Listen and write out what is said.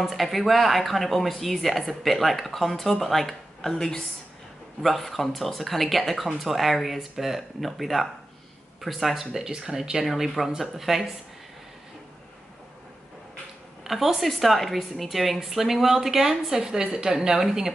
Everywhere. I kind of almost use it as a bit like a contour, but like a loose, rough contour. So kind of get the contour areas, but not be that precise with it, just kind of generally bronze up the face. I've also started recently doing Slimming World again. So for those that don't know anything